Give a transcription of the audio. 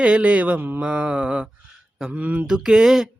లేవమ్మా, అందుకే.